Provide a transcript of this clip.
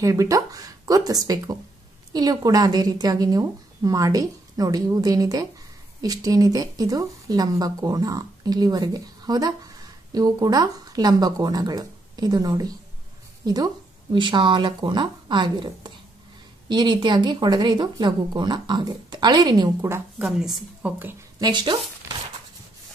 ಹೇಳ್ಬಿಟ್ಟು ಗುರುತಿಸ್ಬೇಕು. ಇಲ್ಲೂ ಕೂಡ ಅದೇ ರೀತಿಯಾಗಿ ನೀವು ಮಾಡಿ ನೋಡಿ. ಇವುದೇನಿದೆ, ಇಷ್ಟೇನಿದೆ, ಇದು ಲಂಬಕೋನ ಇಲ್ಲಿವರೆಗೆ, ಹೌದಾ? ಇವು ಕೂಡ ಲಂಬಕೋನಗಳು. ಇದು ನೋಡಿ, ಇದು ವಿಶಾಲ ಕೋನ ಆಗಿರುತ್ತೆ. ಈ ರೀತಿಯಾಗಿ ಹೊಡೆದ್ರೆ ಇದು ಲಘು ಕೋನ ಆಗಿರುತ್ತೆ. ಅಳೀರಿ ನೀವು ಕೂಡ ಗಮನಿಸಿ. Okay, next.